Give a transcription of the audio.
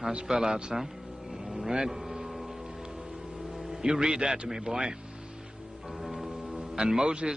I'll spell out some. All right. You read that to me, boy. And Moses